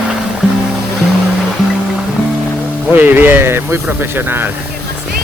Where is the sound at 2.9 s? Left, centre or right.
Right.